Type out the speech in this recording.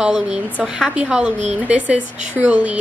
Halloween, so happy Halloween. This is truly